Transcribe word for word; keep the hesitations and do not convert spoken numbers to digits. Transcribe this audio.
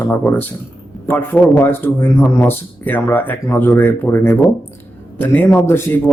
করেছেন। Part four Voyage to Hwinhon মসকে আমরা এক নজরে পড়ে নেব। The name of the ship.